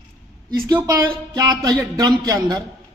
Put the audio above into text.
इसके ऊपर क्या आता है, ये ड्रम के अंदर।